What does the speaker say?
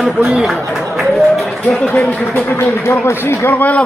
Είναι πολύ λίγα. Ποιος το χέρι σου, ποιος το χέρι, Γιώργο, εσύ, Γιώργο, έλα.